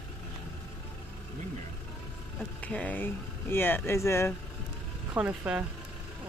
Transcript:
Wing mirror. Okay. Yeah, there's a conifer.